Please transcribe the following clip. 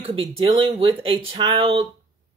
You could be dealing with a child.